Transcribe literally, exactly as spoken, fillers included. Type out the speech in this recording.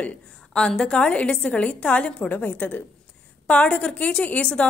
அந்த கால இளசுகளை தாளம் போட வைத்தது. பாடகர் கே ஜே யேசுதாஸ்.